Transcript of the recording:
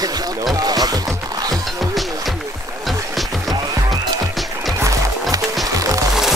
No problem.